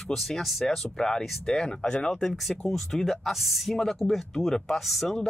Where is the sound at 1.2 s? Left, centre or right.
Centre.